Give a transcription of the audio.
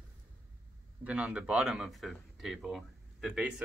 Then on the bottom of the table, the base